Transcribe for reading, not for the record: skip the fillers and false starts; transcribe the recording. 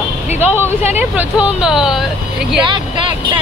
বিবাহ অভিযানের প্রথম দেখ দেখ।